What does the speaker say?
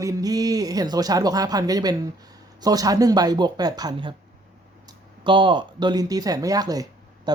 ลินที่เห็น soul charge บวก5,000ก็จะเป็น soul charge 1ใบบวก8,000ครับ ก็โดลินตีแสนไม่ยากเลย